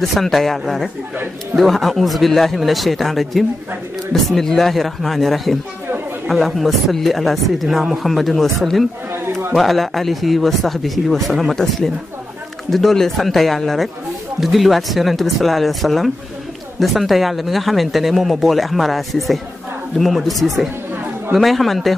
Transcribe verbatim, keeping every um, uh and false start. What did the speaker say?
Di sant Yàlla rek, di wax auzu billahi mina sheytaan rajim, bismillahi rahmani rahim, allahumma salli ala sayyidina Muhammadin wa sallim wa ala alihi wa sahbihi wa sallama taslima. Di dollee sant Yàlla rek, di julliwaat si yonent bi sallallahu alayhi wa sallam, di sant Yàlla mi nga xamante ne moo ma boole ak Mara Cissé, di Mamadou Cissé bi may xamante.